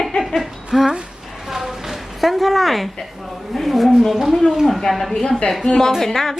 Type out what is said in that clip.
ฮะเส้นเท่าไหร่ แต่ไม่รู้หนูก็ไม่รู้เหมือนกันนะพี่เอื้อมแต่คือ มองเห็นหน้า